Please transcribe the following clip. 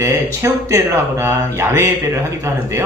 체육대회를 하거나 야외 예배를 하기도 하는데요.